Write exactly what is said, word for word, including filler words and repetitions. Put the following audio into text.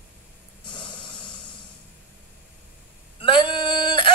من.